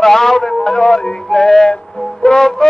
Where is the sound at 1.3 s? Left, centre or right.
Centre.